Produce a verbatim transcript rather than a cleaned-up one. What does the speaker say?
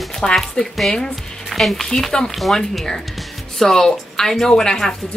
Plastic things and keep them on here. So I know what I have to do.